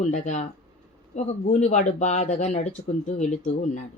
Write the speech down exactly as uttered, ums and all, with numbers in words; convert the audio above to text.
ఉండగా ఒక గూనివాడు బాధగా నడుచుకుంటూ వెళుతూ ఉన్నాడు.